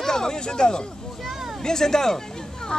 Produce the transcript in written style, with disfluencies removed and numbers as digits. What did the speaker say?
Bien sentado. Bien sentado.